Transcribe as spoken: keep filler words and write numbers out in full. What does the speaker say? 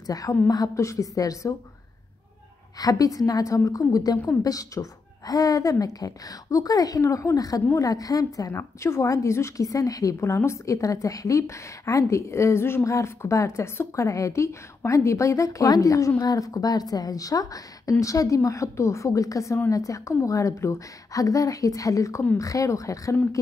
تاعهم ما هبطوش في ال cerceau، حبيت نعتهم لكم قدامكم باش تشوفوا. هذا مكان. دوكا رايحين نروحو نخدموا la crème تاعنا. شوفوا عندي زوج كيسان حليب ولا نص اطره تاع حليب، عندي زوج مغارف كبار تاع سكر عادي، وعندي بيضة كاملة، وعندي زوج مغارف كبار تاع نشا. النشا ديما حطوه فوق الكاسرونه تاعكم وغربلوه، هكذا راح يتحلل لكم خير وخير، خير من.